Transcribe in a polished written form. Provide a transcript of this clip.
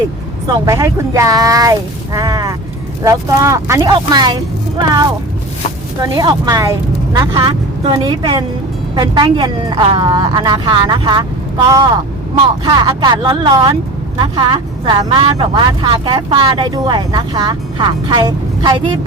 ส่งไปให้คุณยาย แล้วก็อันนี้ออกใหม่พวกเรา ตัวนี้ออกใหม่นะคะ ตัวนี้เป็นแป้งเย็นอนาคานะคะ ก็เหมาะค่ะอากาศร้อนๆนะคะ สามารถแบบว่าทาแก้ฝ้าได้ด้วยนะคะค่ะใครที่